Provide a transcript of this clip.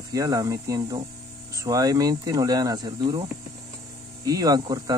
La van metiendo suavemente, no le van a hacer duro, y van cortando.